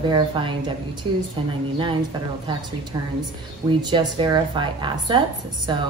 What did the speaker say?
Verifying W-2s, 1099s, federal tax returns. We just verify assets. So